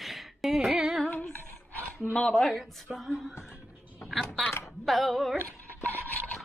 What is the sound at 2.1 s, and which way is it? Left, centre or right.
Speech, centre.